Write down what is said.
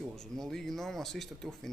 Não ligue não, assista até o final.